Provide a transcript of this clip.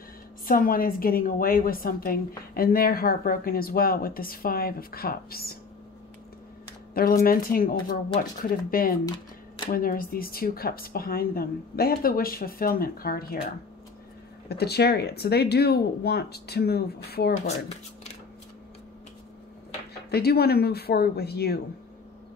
Someone is getting away with something and they're heartbroken as well with this Five of Cups. They're lamenting over what could have been when there's these two cups behind them. They have the wish fulfillment card here with the Chariot. So they do want to move forward. They do want to move forward with you.